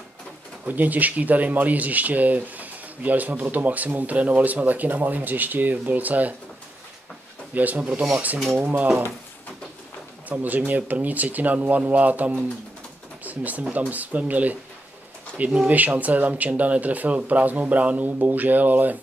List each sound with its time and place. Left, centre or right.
0.7 s speech: right
7.5 s speech: right
10.2 s speech: right